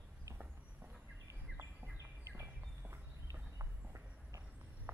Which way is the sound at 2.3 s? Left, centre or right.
Right.